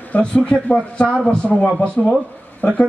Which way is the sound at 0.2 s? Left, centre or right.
Left.